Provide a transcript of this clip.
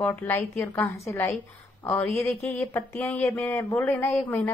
Pot लाई थी और कहाँ से लाई। और ये देखिए ये पत्तियां, ये मैं बोल रही ना एक महीना।